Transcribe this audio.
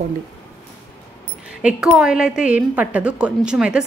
ఎక్కువ ఆయిల్ అయితే ఏం పట్టదు, కొంచెం అయితే.